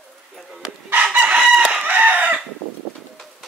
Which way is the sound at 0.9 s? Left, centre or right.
Right.